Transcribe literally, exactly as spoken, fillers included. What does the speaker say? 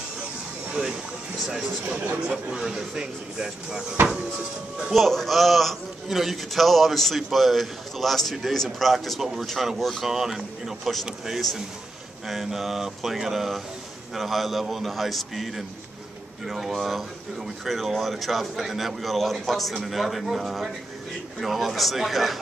Good, besides the scoreboard, what were the things that you guys were talking about consistently? Well, uh, you know, you could tell obviously by the last two days in practice what we were trying to work on, and you know, pushing the pace and and uh, playing at a at a high level and a high speed, and you know, uh, you know, we created a lot of traffic at the net. We got a lot of pucks in the net, and uh, you know, obviously, uh,